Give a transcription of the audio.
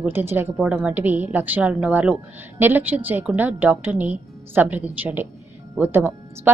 గుర్తించలేకపోవడం వంటివి లక్షణాలున్న వారు నిర్లక్ష్యం చేయకుండా డాక్టర్ని సంప్రదించండి. ఉత్తమం.